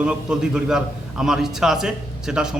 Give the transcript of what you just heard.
তলদি ধরিবার আমার ইচ্ছা আছে, সেটা।